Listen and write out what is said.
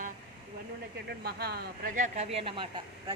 ఇవన్నీ ఉన్న చెట్టు మహా ప్రజా కవి అన్నమాట.